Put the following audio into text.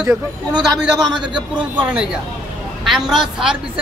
কোনো দাবি দাবা আমাদেরকে পূরণ করে নাই। আমরা সার্ভিসে।